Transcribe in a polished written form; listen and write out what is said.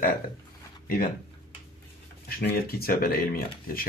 الاعداد. إذا شنو هي الكتابة العلمية ديال شي؟